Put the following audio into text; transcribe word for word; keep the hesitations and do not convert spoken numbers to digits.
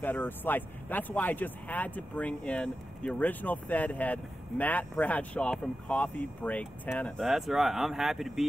Federer slice. That's why I just had to bring in the original Fedhead, Matt Bradshaw from Coffee Break Tennis. That's right. I'm happy to be